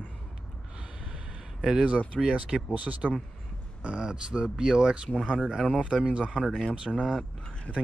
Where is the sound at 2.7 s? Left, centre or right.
Right.